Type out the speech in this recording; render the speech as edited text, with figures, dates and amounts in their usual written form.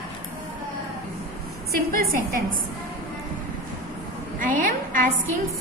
Simple sentence. I am asking.